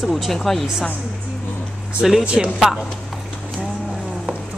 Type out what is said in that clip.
5000块以上，16,800。哦。